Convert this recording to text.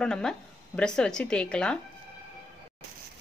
நம்ம ப்ரெஷ்ஷை வச்சு தேய்க்கலாம்.